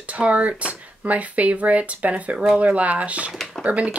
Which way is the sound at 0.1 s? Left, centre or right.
Right.